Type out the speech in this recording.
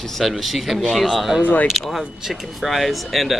She said, but she kept going on. I was like, I'll have chicken fries and